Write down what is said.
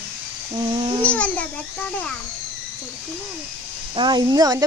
ആ, ഇന്ന് അവന്റെ.